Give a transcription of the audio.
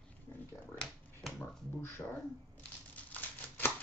And Gabriel Pierre-Marc Bouchard.